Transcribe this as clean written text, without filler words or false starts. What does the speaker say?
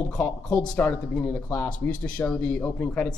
Cold start at the beginning of the class. We used to show the opening credits.